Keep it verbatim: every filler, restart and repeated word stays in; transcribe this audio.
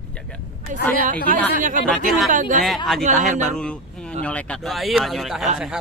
Dijaga. Istrinya, Izin, istrinya Kak terakhir minta eh, Aldi Taher baru nyolek kakak. Doain Aldi Taher sehat.